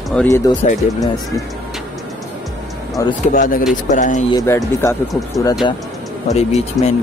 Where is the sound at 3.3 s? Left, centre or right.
Left.